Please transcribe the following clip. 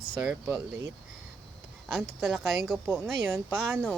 Sir po, late. Ang tatalakayin ko po ngayon, paano